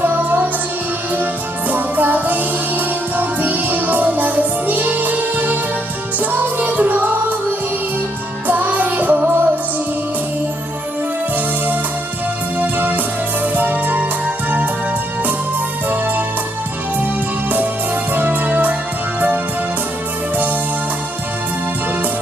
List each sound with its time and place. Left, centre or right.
0.0 s music: right
1.7 s music: right
8.4 s music: right
12.5 s music: right
15.9 s music: right
18.1 s music: right